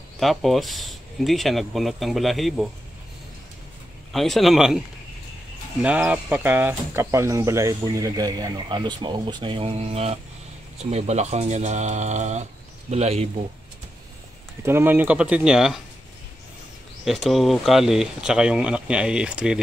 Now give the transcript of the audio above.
Tapos, hindi siya nagbunot ng balahibo. Ang isa naman, napakakapal ng balahibo nilagay. Ano, halos maubos na yung sa may balakang niya na balahibo. Ito naman yung kapatid niya, F2 Kali, at saka yung anak niya ay F3.